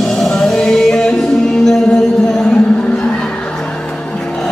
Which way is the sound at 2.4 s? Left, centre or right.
Centre.